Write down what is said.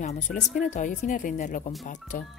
Sulla spinatoia fino a renderlo compatto.